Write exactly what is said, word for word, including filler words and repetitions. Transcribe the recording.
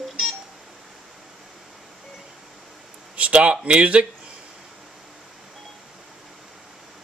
Stop music.